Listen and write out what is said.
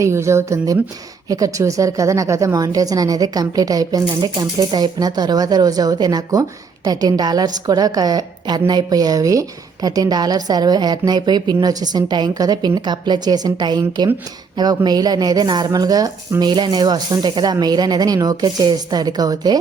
Use అవుతుంది. ఇక్కడ చూసారు కదా, నాకైతే మానిటైజేషన్ అనేది కంప్లీట్ అయిపోయిందండి. కంప్లీట్ అయిపోయిన తర్వాత రోజు అయితే నాకు $13 కూడా ఎర్న్ అయిపోయాయి. $13 ఎర్న్ అయిపోయి పిన్ వచ్చేసిన టైం కదా, పిన్కి అప్లై చేసిన టైంకి నాకు ఒక మెయిల్ అనేది నార్మల్గా మెయిల్ అనేవి వస్తుంటాయి కదా, ఆ మెయిల్ అనేది నేను ఓకే చేస్తాడు అయితే.